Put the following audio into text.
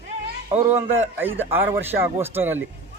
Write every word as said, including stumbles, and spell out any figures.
ಅವರು ಒಂದು ಐದು ಆರು ವರ್ಷ ಆಗುವಷ್ಟರಲ್ಲಿ.